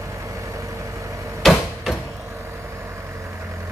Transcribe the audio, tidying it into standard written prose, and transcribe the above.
(no speech)